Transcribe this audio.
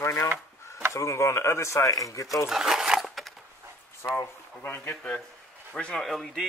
Right now. So we're gonna go on the other side and get those windows. So we're gonna get the original LED.